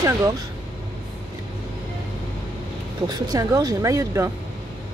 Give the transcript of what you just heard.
Soutien-gorge. Pour soutien-gorge et maillot de bain.